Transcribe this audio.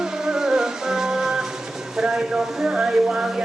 ใครนกใครวาง